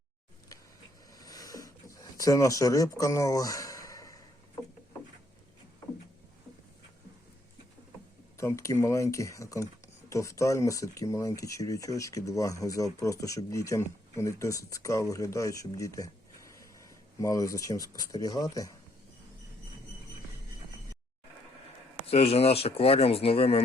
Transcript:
Це наша рибка нова. Там такі маленькі акантофтальмуси, такі маленькі черв'ячочки, два взяв просто, щоб дітям, вони досить цікаво виглядають, щоб діти мали за чим спостерігати. Це вже наш акваріум з новими.